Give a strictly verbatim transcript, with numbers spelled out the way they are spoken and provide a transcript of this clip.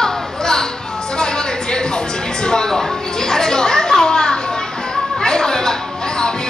好啦，使翻去翻你自己頭前面試翻個。喺呢個頭啊！喺唔係唔係喺下邊。